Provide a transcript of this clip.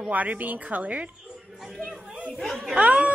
Water being colored. Oh!